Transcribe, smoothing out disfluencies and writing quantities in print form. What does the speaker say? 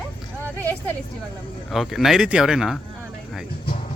ಅದೇ hair stylist ಇವಾಗ ನಮಗೆ. ಓಕೆ, ನೈಋತ್ಯ ಅವರೇನಾ? ಆಯ್ತು.